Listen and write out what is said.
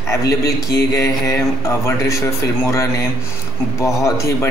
Available किए गए हैं वंडरशेयर फिल्मोरा ने। बहुत ही।